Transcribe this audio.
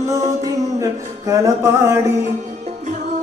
തിങ്കൾ കലപാടി.